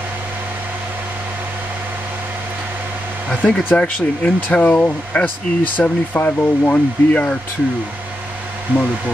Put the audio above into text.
I think it's actually an Intel SE7501 BR2 motherboard.